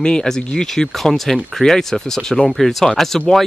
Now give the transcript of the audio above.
Me as a YouTube content creator for such a long period of time, as to why